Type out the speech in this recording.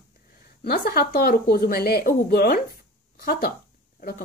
نصح طارق وزملائه بعنف، خطأ. رقم.